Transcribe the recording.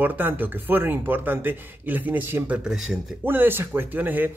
Importantes o que fueron importantes y las tiene siempre presente. Una de esas cuestiones es